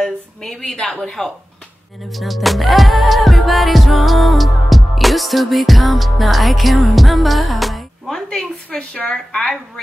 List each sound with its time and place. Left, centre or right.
0.0 s a woman's voice: centre
2.1 s music: centre
8.1 s a woman's voice: centre
8.6 s a woman's voice: left